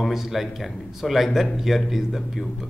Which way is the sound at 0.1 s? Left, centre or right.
Centre.